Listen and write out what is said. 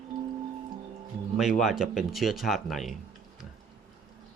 ไม่ว่าจะเป็นเชื้อชาติไหน